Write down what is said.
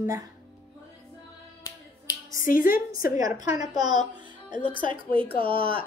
Season. So we got a pineapple. It looks like we got